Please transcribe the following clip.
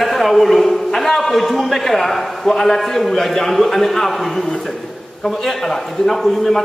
Tara wolo ala ko ju mekara ko ala te wula jando ani a ko ju wotele kamo e ala idina ko yume.